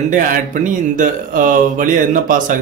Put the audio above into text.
ரெண்டையும் ஆட் பண்ணி இந்த வழியாக என்ன பாஸ் ஆகுது.